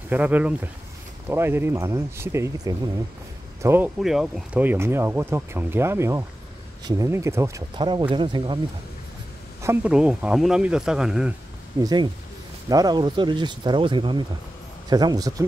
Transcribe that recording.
별의별 놈들, 또라이들이 많은 시대이기 때문에 더 우려하고 더 염려하고 더 경계하며 지내는 게 더 좋다라고 저는 생각합니다. 함부로 아무나 믿었다가는 인생이 나락으로 떨어질 수 있다라고 생각합니다. 세상 무섭습니다.